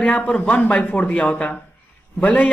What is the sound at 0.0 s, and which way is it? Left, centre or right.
Speech, left.